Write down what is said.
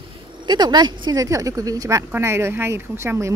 Tiếp tục đây, xin giới thiệu cho quý vị và bạn con này đời 2011.